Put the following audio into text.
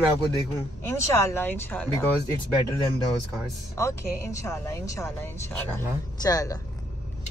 मैं आपको देखूं। इंशाल्लाह, इंशाल्लाह। Because it's better than those cars. Okay, इंशाल्लाह, इंशाल्लाह, इंशाल्लाह। चलो।